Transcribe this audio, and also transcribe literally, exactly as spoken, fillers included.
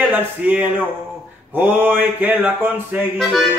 Al cielo, hoy que la conseguí.